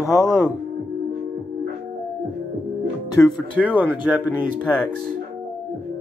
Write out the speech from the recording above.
Holo. 2 for 2 on the Japanese packs.